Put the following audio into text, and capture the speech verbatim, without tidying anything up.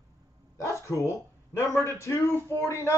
That's cool. Number to two forty-nine.